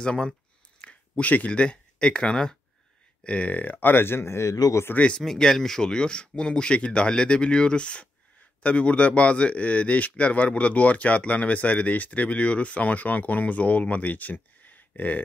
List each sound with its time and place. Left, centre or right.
0.0 s speech: left
0.7 s a sound: left
1.5 s speech: left
3.3 s speech: left
5.0 s speech: left
5.4 s speech: centre; by 14.3 s left
14.3 s a sound: left